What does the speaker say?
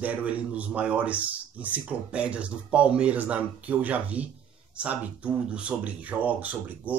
Ele um dos maiores enciclopédias do Palmeiras que eu já vi. Sabe tudo sobre jogos, sobre gol.